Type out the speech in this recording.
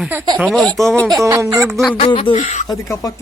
Tamam, dur dur dur dur. Hadi kapak.